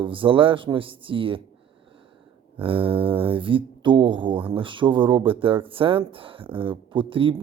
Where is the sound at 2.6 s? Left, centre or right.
Right.